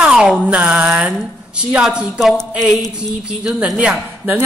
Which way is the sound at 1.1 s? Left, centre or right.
Centre.